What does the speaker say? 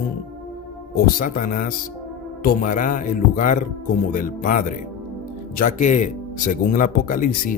O Satanás tomará el lugar como del Padre, ya que, según el Apocalipsis,